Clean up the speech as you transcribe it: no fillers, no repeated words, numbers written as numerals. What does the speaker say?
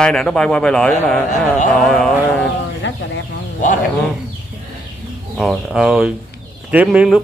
Nè, nó bay qua bay lại đó nè. Trời ơi. Rất là đẹp mọi người. Quá đẹp luôn. Trời ơi, kiếm miếng nước.